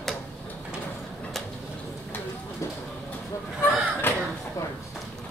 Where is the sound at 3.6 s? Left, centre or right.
Left.